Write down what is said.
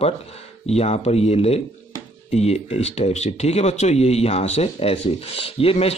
पर ये ले, ये इस टाइप से, ठीक है बच्चों, ये यहाँ से ऐसे, ये मैं।